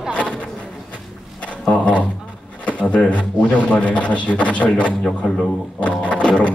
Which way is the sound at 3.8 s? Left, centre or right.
Left.